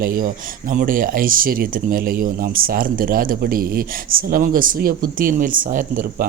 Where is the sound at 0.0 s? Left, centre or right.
Right.